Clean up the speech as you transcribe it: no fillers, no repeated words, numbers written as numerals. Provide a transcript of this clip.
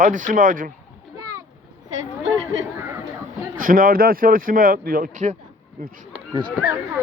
Hadi Şimacığım. Çınar'dan sonra Şimay atlıyor. 2, 3, 1.